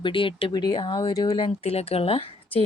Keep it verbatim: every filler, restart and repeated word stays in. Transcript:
പിടി എട്ട് പിടി ആ ഒരു ലെങ്ത്തിലൊക്കെയുള്ള.